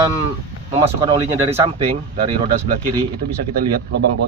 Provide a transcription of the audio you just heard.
Memasukkan olinya dari samping, dari roda sebelah kiri, itu bisa kita lihat lubang baut.